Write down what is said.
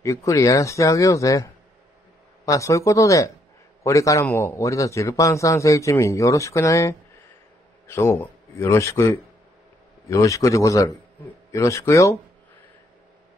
ゆっくりやらせてあげようぜ。まあそういうことで、これからも俺たちルパン三世一味よろしくね。そう、よろしく、よろしくでござる。よろしくよ。